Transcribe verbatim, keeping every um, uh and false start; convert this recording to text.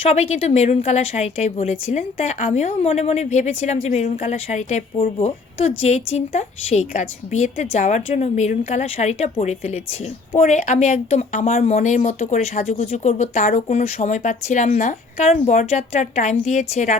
সবাই কিন্তু maroon colour শাড়িটাই বলেছিলেন, তাই আমিও মনে মনে ভেবেছিলাম যে মেরুন কালার শাড়িটাই পরবো। তো যেই চিন্তা সেই কাজ, বিয়েতে যাওয়ার জন্য মেরুন কালার শাড়িটা পরে ফেলেছি। পরে আমি একদম আমার মনের মতো করে সাজুগুজু করব তারও কোনো সময় পাচ্ছিলাম না, কারণ বরযাত্রার টাইম দিয়েছে রাত।